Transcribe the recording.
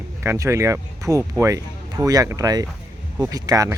การช่วยเหลือผู้ป่วยผู้ยากไร้ผู้พิการ